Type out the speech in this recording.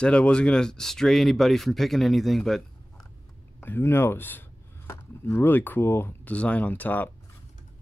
Said I wasn't going to stray anybody from picking anything, but who knows? Really cool design on top.